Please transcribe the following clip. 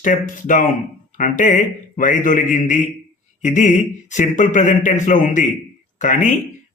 Steps down అంటే వైదొలిగింది. ఇది simple present టెన్స్లో ఉంది, కానీ.